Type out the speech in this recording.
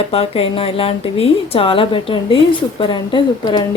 కరివేపాకైనా ఇలాంటివి చాలా బెటర్ అండి. సూపర్ అంటే సూపర్ అండి.